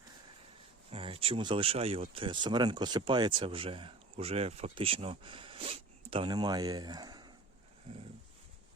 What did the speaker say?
Чому залишаю? От Семеренко осипається вже фактично там немає.